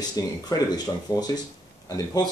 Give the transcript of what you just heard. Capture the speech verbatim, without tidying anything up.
Resisting incredibly strong forces, and importantly,